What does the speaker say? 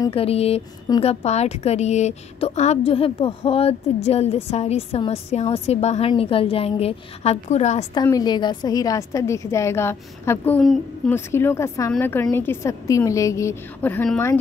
करिए, उनका पाठ करिए, तो आप जो है बहुत जल्द सारी समस्याओं से बाहर निकल जाएंगे। आपको रास्ता मिलेगा, सही रास्ता दिख जाएगा, आपको उन मुश्किलों का सामना करने की शक्ति मिलेगी। और हनुमान।